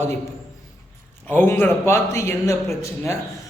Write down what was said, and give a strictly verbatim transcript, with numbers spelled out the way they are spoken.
பாதிப்பு. அவங்கள பார்த்து என்ன பிரச்சனை?